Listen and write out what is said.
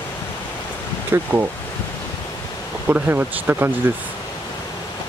結構ここら辺は散った感じです。